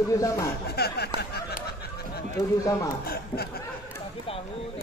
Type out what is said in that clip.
7 sama. 7 sama.